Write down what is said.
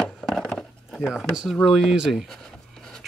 Yeah, this is really easy.